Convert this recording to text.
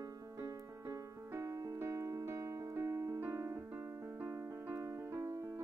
(no speech)